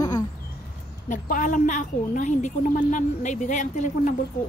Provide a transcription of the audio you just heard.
Nagpaalam na ako na hindi ko naman naibigay ang telephone number ko.